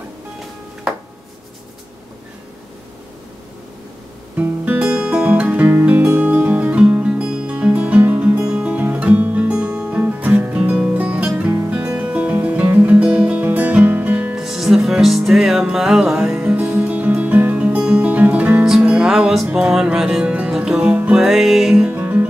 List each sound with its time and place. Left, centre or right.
4.4 s music: centre
14.3 s music: centre
21.9 s music: right